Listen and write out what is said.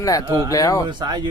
แหละถูกแล้ว มือซ้าย